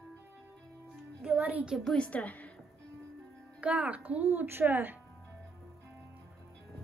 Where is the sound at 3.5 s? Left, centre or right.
Centre.